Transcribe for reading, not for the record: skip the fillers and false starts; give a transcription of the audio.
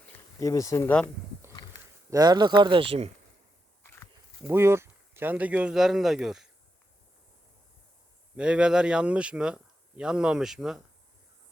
Gibisinden. Değerli kardeşim, buyur kendi gözlerinle gör. Meyveler yanmış mı, yanmamış mı?